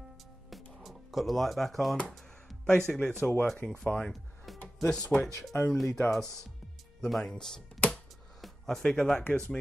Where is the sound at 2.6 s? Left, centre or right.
Centre.